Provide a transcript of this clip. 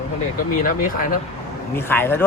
ทะเลก็มีนะ มีขายนะ มีขายซะด้วย